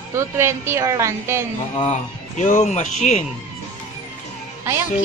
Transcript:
220 or 110. Oo. Yung machine. Ay, ang So,